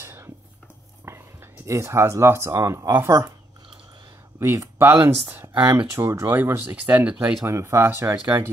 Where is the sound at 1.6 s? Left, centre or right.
Right.